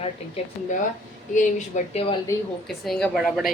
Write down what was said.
ಟೆಂಕ್ಯಾಗ ತುಂಬ್ಯಾವ. ಈಗ ಇವಿಷ್ಟು ಬಟ್ಟೆ ವಲ್ರಿ ಹೋಗಿ ಹಿಂಗೆ ಬಡ ಬಡ.